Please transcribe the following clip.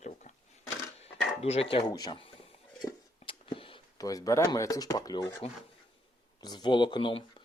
Дуже тягуча. Тобто беремо цю шпакльовку з волокном.